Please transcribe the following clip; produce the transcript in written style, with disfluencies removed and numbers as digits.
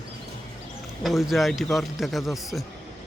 ওই যে IT park দেখা যাচ্ছে।